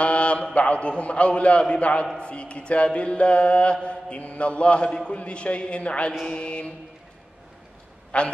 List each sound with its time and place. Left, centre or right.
0.0 s mantra: left
8.1 s mantra: left